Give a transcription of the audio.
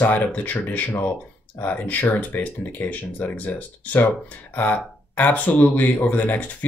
Of the traditional insurance-based indications that exist. So absolutely, over the next few